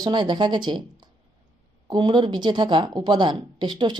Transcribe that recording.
গবেষণায় দেখা গেছে কুমড়োর বীজে থাকা উপাদান।